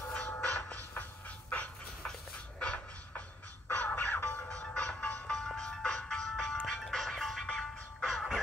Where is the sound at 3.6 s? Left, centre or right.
Left.